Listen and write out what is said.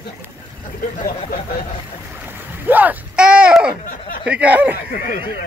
Yes! Oh! He got it.